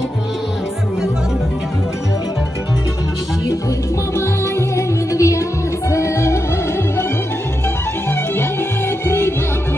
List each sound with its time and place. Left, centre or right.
4.2 s music: left
5.9 s music: left
9.0 s music: left